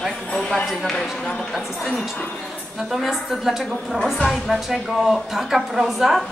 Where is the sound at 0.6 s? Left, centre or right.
Centre.